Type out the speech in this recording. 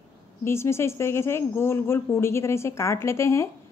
बीच में से इस तरीके से गोल गोल पूड़ी की तरह से काट लेते हैं।